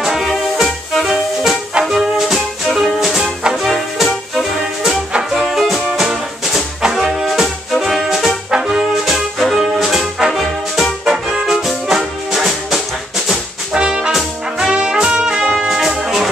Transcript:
(no speech)